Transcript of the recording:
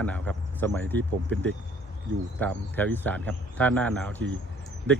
หนาวครับ สมัยที่ผมเป็นเด็กอยู่ตามแถวอีสานครับ ถ้าหน้าหนาวทีเ